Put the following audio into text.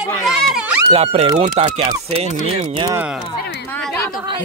La pregunta que haces, niña.